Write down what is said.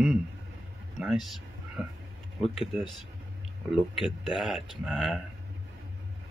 Nice. Look at this. Look at that, man.